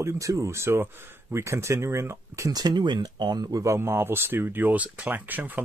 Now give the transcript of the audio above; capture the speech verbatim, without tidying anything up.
Volume two. So we're continuing, continuing on with our Marvel Studios collection from